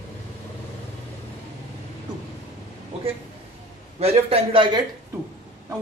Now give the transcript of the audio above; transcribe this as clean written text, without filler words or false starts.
2. Okay, value of tan theta I get 2. Now